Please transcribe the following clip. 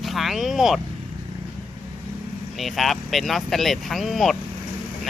ทั้งหมด นี่ครับ เป็นน็อตสแตนเลสทั้งหมด